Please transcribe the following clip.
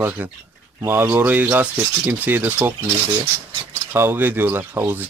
Bakın. Mavi orayı gasp etti. Kimseyi de sokmuyor oraya. Kavga ediyorlar havuz için.